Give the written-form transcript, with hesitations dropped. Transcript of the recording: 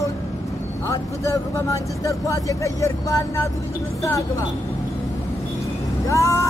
አጥፍተህ በማንቸስተር ኳስ የቀየርክ ባልናቱ ልጅ ንስሐ ግባ። ያ።